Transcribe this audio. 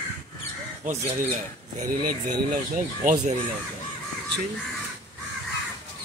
बहुत जहरीला है, जहरीला एक जहरीला होता है, बहुत जहरीला होता है। अच्छा जी।